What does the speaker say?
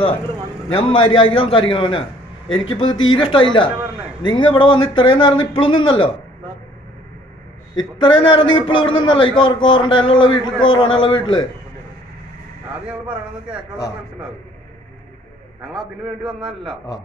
ഞാൻ മര്യാദയ്ക്ക് സംസാരിക്കണവനാ. എനിക്കിപ്പോ ഇത് തീരെ ഇഷ്ടമായില്ല. നിങ്ങൾ ഇവിടെ വന്ന് ഇത്രയും നേരം ഇപ്പോഴും നിന്നല്ലോ, ഇത്രയും നേരം നിങ്ങൾ ഇപ്പോഴും ഇവിടെ നിന്നല്ലോ. ഈ ക്വാറന്റൈനിലുള്ള വീട്ടിൽ, കൊറോണ ഉള്ള വീട്ടില്. ഞങ്ങൾ അതിനു വേണ്ടി വന്നല്ല.